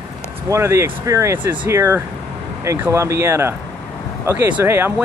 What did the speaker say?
It's one of the experiences here in Columbiana. Okay, so hey, I'm